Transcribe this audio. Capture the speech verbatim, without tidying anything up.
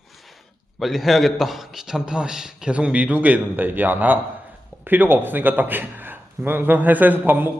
빨리 해야겠다. 귀찮다. 씨. 계속 미루게 된다. 이게 안 하, 필요가 없으니까 딱히. 뭐, 그럼 회사에서 밥 먹고.